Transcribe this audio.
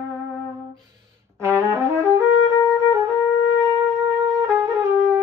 (no speech)